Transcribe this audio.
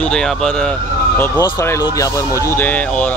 है यहाँ पर और बहुत सारे लोग यहाँ पर मौजूद हैं और।